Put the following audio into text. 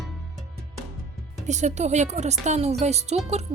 Після того, як розтанув весь цукор,